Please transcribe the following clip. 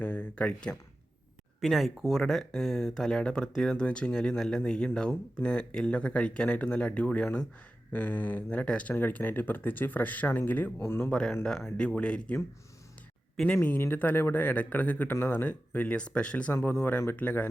കഴിക്കാം. പിന്നെ ഐക്കൂറയുടെ തലയുടെ പ്രത്യേകത എന്താണെന്ന് വെച്ച് കഴിഞ്ഞാൽ നല്ല നെയ്യുണ്ടാവും. പിന്നെ എല്ലൊക്കെ കഴിക്കാനായിട്ട് നല്ല അടിപൊളിയാണ്. നല്ല ടേസ്റ്റാണ് കഴിക്കാനായിട്ട്. പ്രത്യേകിച്ച് ഫ്രഷ് ആണെങ്കിൽ ഒന്നും പറയണ്ട, അടിപൊളിയായിരിക്കും. പിന്നെ മീനിന്റെ തല ഇവിടെ ഇടയ്ക്കിടയ്ക്ക് കിട്ടുന്നതാണ്. വലിയ സ്പെഷ്യൽ സംഭവം എന്ന് പറയാൻ പറ്റില്ല. കാരണം.